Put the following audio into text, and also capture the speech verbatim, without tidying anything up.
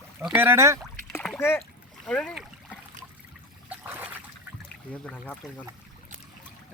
Okay, ready? Okay, ready.